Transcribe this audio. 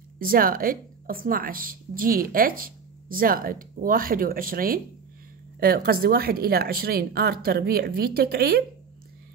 زائد 12 g h زائد 21، قصدي 1 إلى 20 R تربيع V تكعيب.